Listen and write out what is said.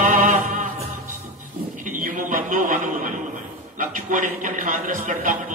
یِمو بدلو ونو وۄنۍ۔ لۄکچہِ کورِ ہیٚکن خانٛدرس پٮ۪ٹھ کتھ۔